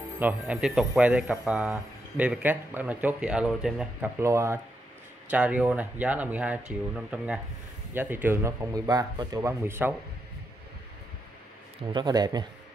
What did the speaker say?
Rồi em tiếp tục quay đây cặp BVK, bác nào chốt thì alo cho em nha. Cặp loa Chario này giá là 12 triệu 500 ngàn, giá thị trường nó khoảng 13, có chỗ bán 16, rất là đẹp nha.